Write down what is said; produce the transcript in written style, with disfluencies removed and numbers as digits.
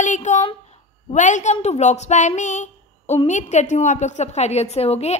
वालेकुम, welcome to vlogs by me. उम्मीद करती हूँ आप लोग सब खैरियत से होंगे।